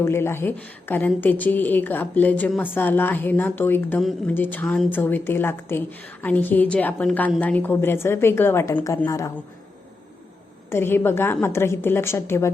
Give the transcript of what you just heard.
ठेवलेला आहे, कारण त्याची एक आपलं जे मसाला आहे ना तो एकदम म्हणजे छान चव येते लागते. आणि हे जे आपण कांदा आणि खोबऱ्याचं वेगळं वाटण करणार आहोत. तर हे बघा, मात्र इथे लक्षात ठेवा.